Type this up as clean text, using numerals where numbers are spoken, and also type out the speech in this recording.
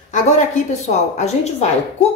Agora aqui, pessoal, a gente vai